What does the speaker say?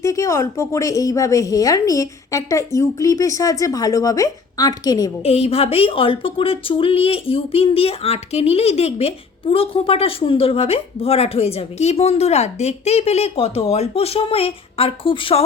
থেকে অল্প করে এইভাবে হেয়ার নিয়ে একটা ইউক্লিপের সাহায্যে ভালোভাবে আটকে নেব। এইভাবেই অল্প করে চুল নিয়ে ইউপিন দিয়ে আটকে নিলেই দেখবে পুরো খোঁপাটা সুন্দরভাবে ভরাট হয়ে যাবে। কি বন্ধুরা, দেখতেই পেলে কত অল্প সময়ে আর খুব সহজ।